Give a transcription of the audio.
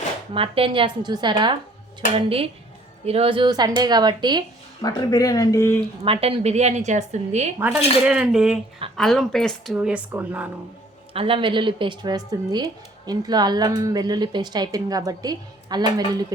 మా అత్త ఏం చేస్తుంది చూసారా? చూడండి, ఈరోజు సండే కాబట్టి మటన్ బిర్యానీ అండి. మటన్ బిర్యానీ చేస్తుంది. మటన్ బిర్యానీ అండి. అల్లం పేస్ట్ వేసుకుంటున్నాను. అల్లం వెల్లుల్లి పేస్ట్ వేస్తుంది. ఇంట్లో అల్లం వెల్లుల్లి పేస్ట్ అయిపోయింది కాబట్టి అల్లం వెల్లుల్లి.